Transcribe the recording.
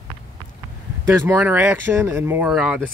There's more interaction and more